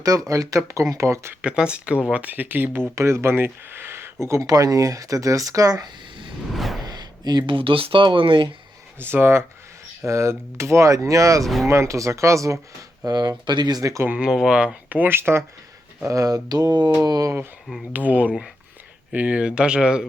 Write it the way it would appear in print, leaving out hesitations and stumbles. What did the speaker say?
Котел Альтеп Компакт 15 кВт, який був придбаний у компанії ТДСК і був доставлений за 2 дня з моменту заказу перевізником Нова пошта до двору. І навіть.